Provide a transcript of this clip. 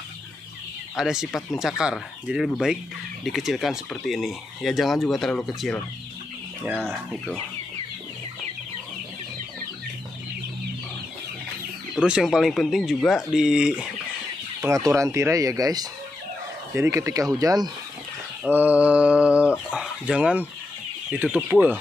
Ada sifat mencakar, jadi lebih baik dikecilkan seperti ini ya, jangan juga terlalu kecil ya gitu. Terus yang paling penting juga di pengaturan tirai ya guys. Jadi ketika hujan jangan ditutup full.